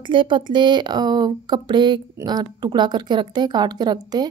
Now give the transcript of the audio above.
पतले पतले कपड़े टुकड़ा करके रखते हैं, काट के रखते हैं।